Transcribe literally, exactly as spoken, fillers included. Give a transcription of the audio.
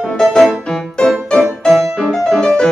(no speech)